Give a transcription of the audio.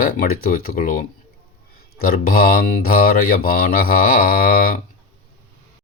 மடித்து வைத்துக் கொள்வோம். தர்பாந்தாரயமானஹா.